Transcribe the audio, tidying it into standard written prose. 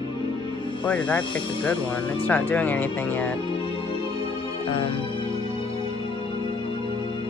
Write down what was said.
Boy, did I pick a good one. It's not doing anything yet.